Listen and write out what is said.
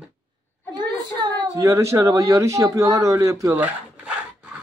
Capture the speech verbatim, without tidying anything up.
Yarış araba. Yarış araba, yarış yapıyorlar, öyle yapıyorlar.